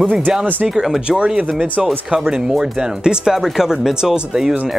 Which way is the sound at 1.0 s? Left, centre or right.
Centre.